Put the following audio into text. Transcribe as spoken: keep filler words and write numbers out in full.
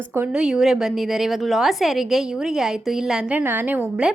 ಕೊಂಡು ಇವರೇ ಬಂದಿದ್ದಾರೆ. ಇವಾಗ ಲಾಸ್ ಯಾರಿಗೆ? ಇವರಿಗೆ ಆಯಿತು. ಇಲ್ಲ ಅಂದರೆ ನಾನೇ ಒಬ್ಬಳೇ.